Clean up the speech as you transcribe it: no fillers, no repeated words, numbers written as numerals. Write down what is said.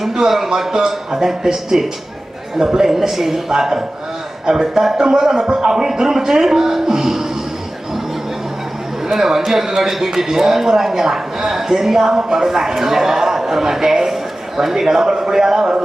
சுண்டு வரல் மட்டும். அதான் டெஸ்ட். அந்த பிள்ளை என்ன செய்யுதுன்னு பார்க்கறது. அப்படி தட்டும் போது அந்த பிள்ளை அப்படின்னு திரும்பிச்சு. என்ன வண்டி எடுத்து தூக்கிட்டியா? தூங்குறாங்களாம். தெரியாம படுதான். என்னடா அப்புறமாட்டே வண்டி கிளம்புறதுக்குள்ளையாடா வருது.